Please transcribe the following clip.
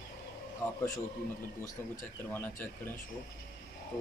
आपका शौक़ भी मतलब दोस्तों को चेक करवाना, चेक करें शौक़। तो।